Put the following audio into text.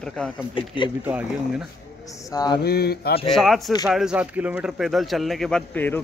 कहाँ कंप्लीट किए? अभी तो आगे होंगे ना। 7 से 7.5 किलोमीटर पैदल चलने के बाद पैरों।